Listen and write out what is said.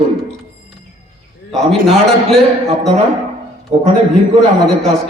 আমি না ডাকলে আপনারা ওখানে ভিড় করে আমাদের কাজ।